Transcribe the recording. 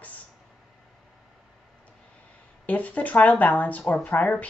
If the trial balance or prior